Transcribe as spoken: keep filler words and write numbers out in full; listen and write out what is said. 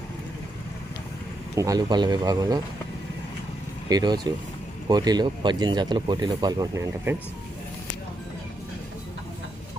నాలుగు పళ్ళ విభాగంలో ఈరోజు పోటీలో పద్దెనిమిది జతలు పోటీలో పాల్గొంటున్నాయంట ఫ్రెండ్స్.